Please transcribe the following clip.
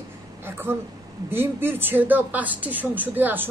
এখন বিএনপির ছেড়ে দেওয়া 5টি সংসদীয় আসন।